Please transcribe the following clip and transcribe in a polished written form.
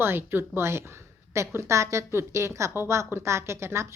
บ่อยจุดบ่อย แต่คุณตาจะจุดเองค่ะ เพราะว่าคุณตาแกจะนับ